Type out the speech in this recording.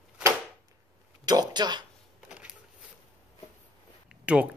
Doctor.